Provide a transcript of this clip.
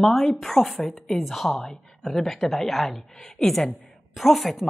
My profit is high، الربح تبعي عالي. إذا profit.